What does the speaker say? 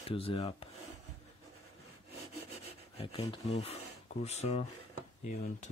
To the up. I can't move cursor even to.